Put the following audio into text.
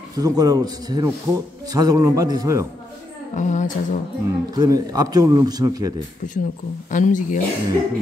두 손가락으로 해놓고 자석을 누르면 반드시 서요. 아, 자석. 그 다음에 앞쪽으로 누르면 붙여넣기 해야 돼. 붙여놓고 안 움직여요? 네.